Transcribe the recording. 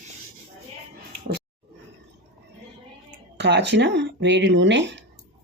కాచిన వేడి నూనె.